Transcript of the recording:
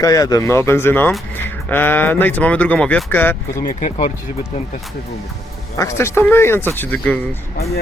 K1, no, benzyną. No i co, mamy drugą owiewkę. Tylko tu mnie korci, żeby ten też ty umyć. A chcesz to myj, co ci tylko. A nie.